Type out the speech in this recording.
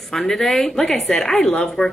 Fun today. Like I said, I love working.